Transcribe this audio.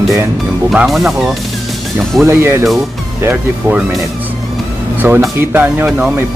And then, yung bumangon ako, yung kulay yellow, 34 minutes. So, nakita nyo, no, may